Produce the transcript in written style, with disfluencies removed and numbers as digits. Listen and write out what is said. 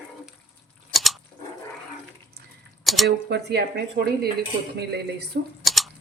હવે ઉપરથી આપણે થોડી લીલી કોથમીર લઈ લઈશું.